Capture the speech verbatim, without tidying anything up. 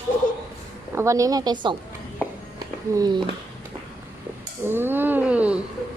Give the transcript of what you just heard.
เอาวันนี้แม่ไปส่ง อืม อืม